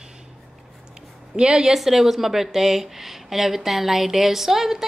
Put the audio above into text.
Yeah, yesterday was my birthday and everything like that. So everything.